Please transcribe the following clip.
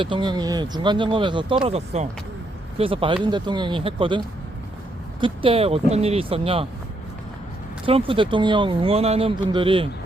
대통령이 중간 점검에서 떨어졌어. 그래서 바이든 대통령이 했거든. 그때 어떤 일이 있었냐? 트럼프 대통령 응원하는 분들이.